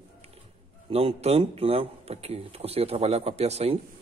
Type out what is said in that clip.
Não tanto, né? Para que tu consiga trabalhar com a peça ainda.